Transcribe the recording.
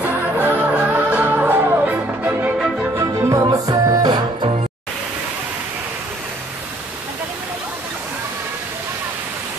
Mama said.